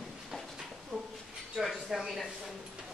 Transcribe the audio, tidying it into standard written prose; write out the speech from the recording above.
Do you want to just tell me next one?